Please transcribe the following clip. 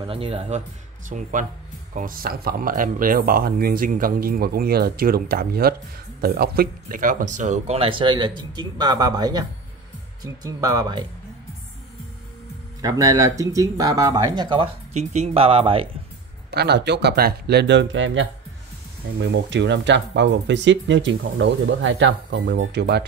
Nó như này thôi, xung quanh. Còn sản phẩm mà em đều bảo hành nguyên zin, gần zin và cũng như là chưa đụng chạm gì hết, từ ốc phích để các bạn sở hữu. Con này series là 99337 nha, 99337. Cặp này là 99337 nha các bác, 99337. Bác nào chốt cặp này lên đơn cho em nha. 11 triệu 500 bao gồm phí ship, nếu chuyển khoản đủ thì bớt 200, còn 11 triệu 300.